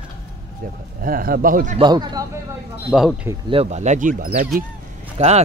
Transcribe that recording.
देखो, हाँ हाँ, बहुत बहुत बहुत ठीक। ले बालाजी बालाजी कहाँ।